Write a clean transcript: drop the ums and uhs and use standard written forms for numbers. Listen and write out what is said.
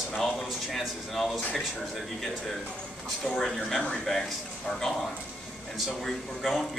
And all those chances and all those pictures that you get to store in your memory banks are gone. And so we